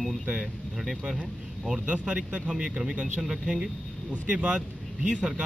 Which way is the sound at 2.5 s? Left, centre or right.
Right.